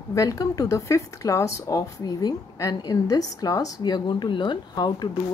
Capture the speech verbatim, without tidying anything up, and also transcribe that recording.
Welcome to the fifth class of weaving, and in this class we are going to learn how to do